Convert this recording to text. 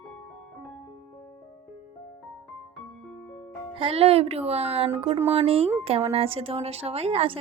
Hello everyone, good morning. কেমন আছো তোমরা সবাই? আশা